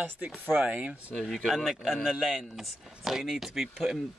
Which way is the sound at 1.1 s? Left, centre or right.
Centre.